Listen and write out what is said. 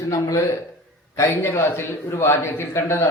നമ്മൾ കഴിഞ്ഞ ക്ലാസ്സിൽ ഒരു വാചകത്തിൽ കണ്ടതാണ്.